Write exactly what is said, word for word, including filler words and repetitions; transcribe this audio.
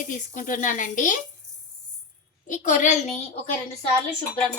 తీసుకుంటున్నానండి. ఈ కొర్రల్ని ఒక రెండు సార్లు శుభ్రంగా.